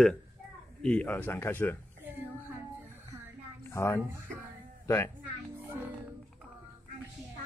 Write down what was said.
一二三，开始。横，对。